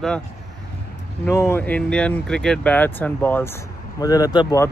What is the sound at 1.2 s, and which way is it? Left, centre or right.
A man's voice, centre.